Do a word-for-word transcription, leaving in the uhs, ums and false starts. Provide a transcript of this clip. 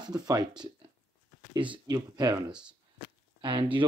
Of the fight is your preparedness, and you don't.